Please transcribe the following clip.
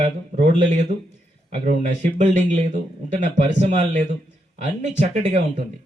కాదు, రోడ్లు లేదు, అక్కడ ఉన్న షిప్ బిల్డింగ్ లేదు, ఉంటున్న పరిశ్రమలు లేదు, అన్ని చక్కటిగా ఉంటుంది.